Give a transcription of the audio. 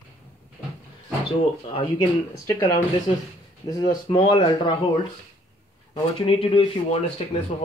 So you can stick around. This is a small ultra hold. Now what you need to do if you want a stickness of